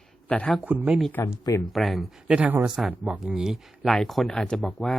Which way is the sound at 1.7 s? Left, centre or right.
Centre.